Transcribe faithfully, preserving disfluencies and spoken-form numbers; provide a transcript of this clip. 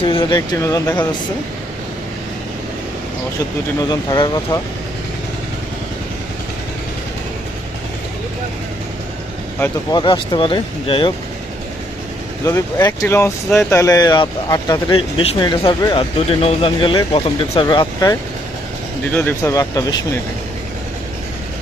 একটি নৌযান দেখা যাচ্ছে, অবশ্য দুটি নৌযান থাকার কথা, হয়তো পরে আসতে পারে। যাই হোক, যদি একটি লঞ্চ যায় তাহলে রাত আটটা থেকে বিশ মিনিটে ছাড়বে, আর দুটি নৌযান গেলে প্রথম ট্রিপ ছাড়বে আটটায়, দ্বিতীয় ট্রিপ ছাড়বে আটটা বিশ মিনিটে।